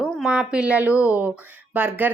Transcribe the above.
మా పిల్లలు బర్గర్.